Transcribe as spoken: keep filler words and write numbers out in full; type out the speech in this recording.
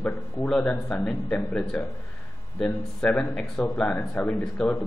But cooler than Sun in temperature. Then seven exoplanets have been discovered to